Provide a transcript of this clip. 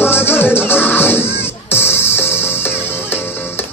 Macarena.